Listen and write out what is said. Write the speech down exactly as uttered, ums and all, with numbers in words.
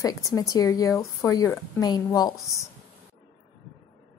Perfect material for your main walls.